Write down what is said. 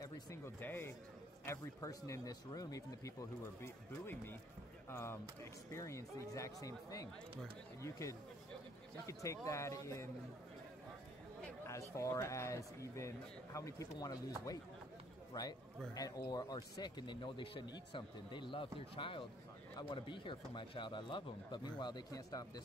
Every single day, every person in this room, even the people who were booing me, experience the exact same thing. Right. You could take that in as far as even how many people want to lose weight, right? Right. Or are sick and they know they shouldn't eat something. They love their child. I want to be here for my child. I love them. But meanwhile, they can't stop this.